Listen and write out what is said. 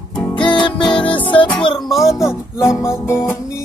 Que merece tu hermana, la más bonita.